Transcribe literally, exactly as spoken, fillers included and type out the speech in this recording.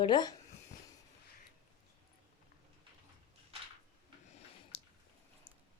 Böyle.